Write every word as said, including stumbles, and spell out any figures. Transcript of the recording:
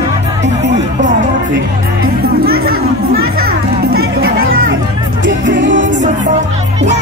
มาค่ะ มาค่ะเต้นกันได้เลย คิดถึงสะบัด